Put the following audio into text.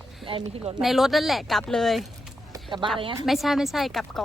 แอนมีที่รถ ในรถนั่นแหละกลับเลย กลับบ้านอะไรเงี้ย ไม่ใช่ไม่ใช่กลับก่อน